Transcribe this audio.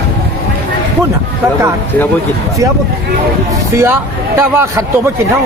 พุ่นน่ะประกาศ เสือบ่กิน เสือบ่เสือแต่ว่าขันตัวบ่กินทั้ง